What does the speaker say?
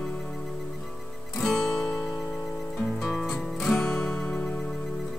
(no speech)